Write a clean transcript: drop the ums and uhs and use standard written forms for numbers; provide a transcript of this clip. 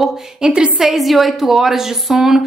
Entre 6 e 8 horas de sono.